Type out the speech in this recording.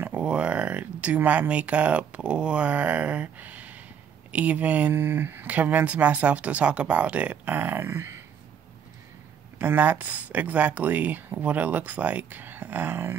Or do my makeup or even convince myself to talk about it. And that's exactly what it looks like.